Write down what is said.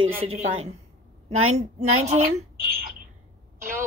Did you find? 9, 19? No.